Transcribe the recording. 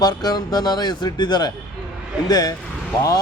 Park ಅಂತನಾರ ಹೆಸರಿಟ್ಟಿದ್ದಾರೆ. ಹಿಂದೆ ಭಾಳ.